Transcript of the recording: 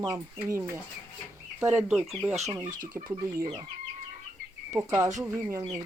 Мам, вім'я. Перед дойку, бо я що їх тільки подоїла. Покажу, вім'я в них.